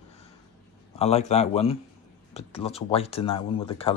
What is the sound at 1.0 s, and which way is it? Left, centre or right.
Speech, centre.